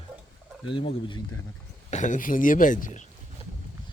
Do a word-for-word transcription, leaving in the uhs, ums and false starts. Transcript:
Ja nie mogę być w internetach. No nie będziesz.